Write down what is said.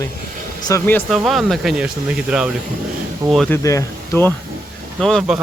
Совместна ванна, конечно, на гідравліку. Вот, іде. То. Ну, вона в